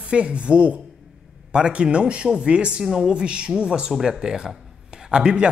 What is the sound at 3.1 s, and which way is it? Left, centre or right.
Speech, right.